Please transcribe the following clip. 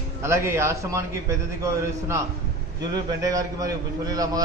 అలాగే ఈ ఆశ్రమానికి పెద్ద దిక్కుగా వివరిస్తున్న జూలూరు పెంటయ్య గారికి మరియు పుష్పలీల అమ్మగారికి.